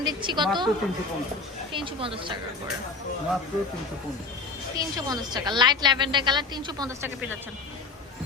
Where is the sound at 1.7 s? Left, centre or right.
Centre.